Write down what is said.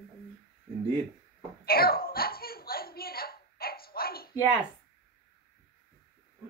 Indeed. Carol, that's his lesbian ex-wife. Yes.